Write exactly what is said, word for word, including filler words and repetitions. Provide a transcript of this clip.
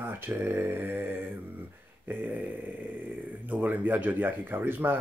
C'è eh, Nuvole in viaggio di Aki Kaurismäki.